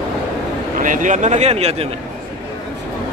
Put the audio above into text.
Anne, andi kanna nake ni kateme.